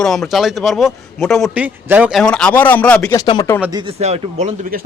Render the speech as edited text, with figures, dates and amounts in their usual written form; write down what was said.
আমরা চালাইতে পারবো মোটামুটি। যাই হোক, এখন আবার আমরা বিকাশ নাম্বারটা ওনার দিতেছি, একটু বলেন তো বিকাশ।